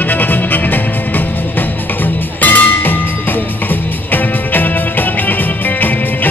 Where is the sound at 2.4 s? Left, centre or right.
Left.